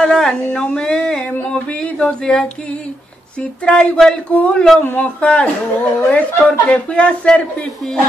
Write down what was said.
No me he movido de aquí. Si traigo el culo mojado es porque fui a hacer pipí.